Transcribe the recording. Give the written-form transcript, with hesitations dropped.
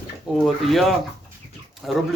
От, я роблю.